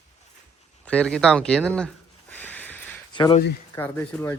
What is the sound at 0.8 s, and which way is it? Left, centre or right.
Speech, centre.